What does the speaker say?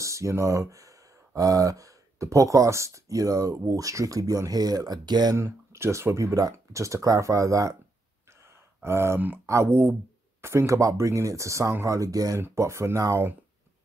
You know, the podcast, you know, will strictly be on here again, just for people that, just to clarify that. I will think about bringing it to SoundCloud again, but for now,